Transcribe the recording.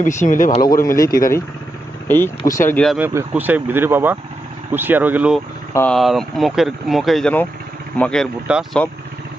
বেশি মিলে, ভালো করে মিলে তাড়াতাড়ি। এই কুশিয়ার গ্রামে, কুশিয়ার ভিতরে পাবা। কুশিয়ার হয়ে গেল আর মকের যেন মাকের ভুট্টা সব।